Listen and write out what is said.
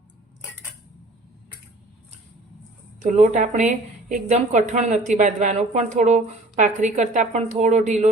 તો લોટ આપણે એકદમ કઠણ નથી બાંધવાનો, પણ થોડો ભાખરી કરતાં પણ થોડો ઢીલો.